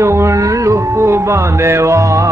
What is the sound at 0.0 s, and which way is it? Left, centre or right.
Music, right.